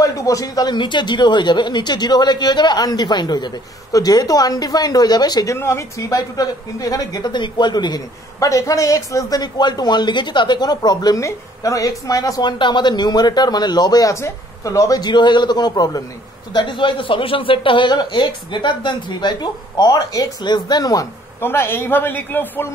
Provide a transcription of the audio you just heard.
Two বসিয়ে দিই, তাহলে নিচে জিরো হয়ে যাবে। নিচে জিরো হলে কি হয়ে যাবে? আনডিফাইন্ড হয়ে যাবে। তো যেহেতু আনডিফাইন্ড হয়ে যাবে, সেই জন্য আমি 3/2টা কিন্তু এখানে greater than equal to লিখিনি, বাট এখানে x less than equal to 1 লিখেছি। তাতে কোনো প্রবলেম নেই, কারণ এক্স মাইনাস ওয়ানটা আমাদের নিউমারেটার মানে লবে আছে। তো লবে জিরো হয়ে গেলে তো কোনো প্রবলেম নেই। তো that is why the solution সেটটা হয়ে গেল x greater than 3/2 or x less than 1। তোমরা এইভাবে লিখলেও ফুল।